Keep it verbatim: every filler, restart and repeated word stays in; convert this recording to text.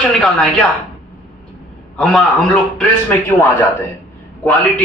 निकालना है क्या? हम हम लोग स्ट्रेस में क्यों आ जाते हैं? क्वालिटी।